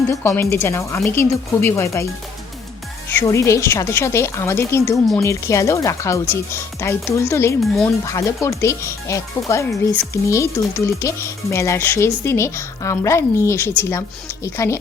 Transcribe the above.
কিন্তু কমেন্টে জানাও, আমি কিন্তু খুবই ভয় পাই। শরীরের সাথে সাথে আমাদের কিন্তু মনের খেয়ালও রাখা উচিত। তাই তুলতুলির মন ভালো করতে এক প্রকার রিস্ক নিয়েই তুলতুলিকে মেলার শেষ দিনে আমরা নিয়ে এসেছিলাম এখানে।